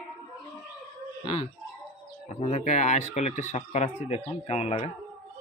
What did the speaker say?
হ্যাঁ, আপনাদেরকে আইস কোয়ালিটি শখ করাচ্ছি, দেখুন কেমন লাগে।